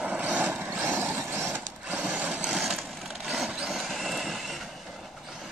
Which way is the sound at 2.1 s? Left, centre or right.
Right.